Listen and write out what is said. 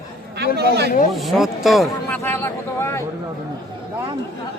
70।